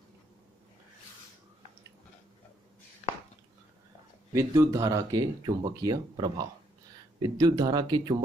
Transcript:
विद्युत धारा के चुंबकीय प्रभाव। विद्युत धारा के चुंबकीय।